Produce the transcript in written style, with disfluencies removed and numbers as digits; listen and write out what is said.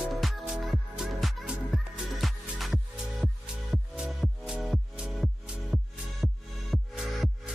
(no speech)